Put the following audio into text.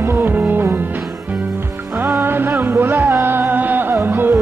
Angola.